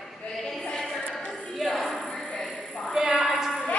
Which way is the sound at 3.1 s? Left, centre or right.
Right.